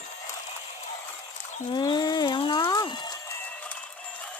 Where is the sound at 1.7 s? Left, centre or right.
Left.